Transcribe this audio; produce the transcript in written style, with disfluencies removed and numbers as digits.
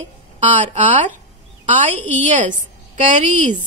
CARRIES, carries.